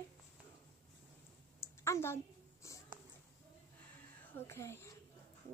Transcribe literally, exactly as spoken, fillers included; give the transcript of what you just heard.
I'm done. Okay.